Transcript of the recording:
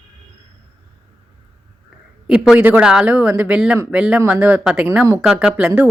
இப்போ இது கூட அளவு வந்து வெல்லம் வந்து பார்த்திங்கன்னா 3/4 கப்லேருந்து